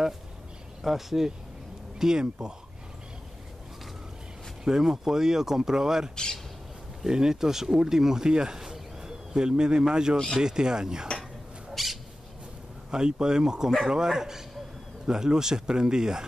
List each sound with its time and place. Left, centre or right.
0.8 s speech: centre
4.6 s speech: centre
10.1 s speech: centre
10.4 s speech: centre
11.7 s owl: centre
12.9 s speech: centre